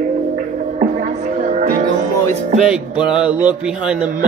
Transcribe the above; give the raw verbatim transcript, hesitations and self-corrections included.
Think I'm always fake, but I look behind the mask.